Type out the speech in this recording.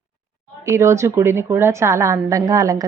ఈరోజు గుడిని కూడా చాలా అందంగా.